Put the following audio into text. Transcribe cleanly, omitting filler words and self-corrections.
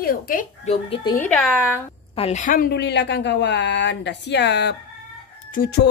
Okey, jom kita hidang. Alhamdulillah kawan-kawan, dah siap. Cucur.